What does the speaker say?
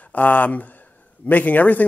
Making everything